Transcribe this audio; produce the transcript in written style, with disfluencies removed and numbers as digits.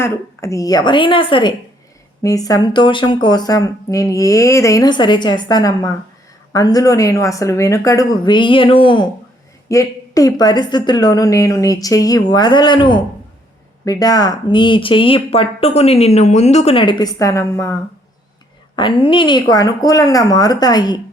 అది ఎవరైనా సరే నీ సంతోషం కోసం నేను ఏదైనా సరే చేస్తానమ్మా. అందులో నేను అసలు వెనుకడుగు వెయ్యను. ఎట్టి పరిస్థితుల్లోనూ నేను నీ చెయ్యి వదలను బిడ్డా. నీ చెయ్యి పట్టుకుని నిన్ను ముందుకు నడిపిస్తానమ్మా. అన్నీ నీకు అనుకూలంగా మారుతాయి.